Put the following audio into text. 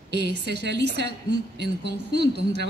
Se realiza en conjunto un trabajo.